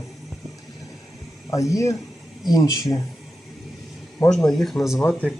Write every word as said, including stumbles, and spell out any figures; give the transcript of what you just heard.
А є інші, можна їх назвати.